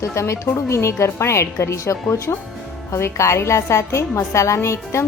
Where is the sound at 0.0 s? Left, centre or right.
Left.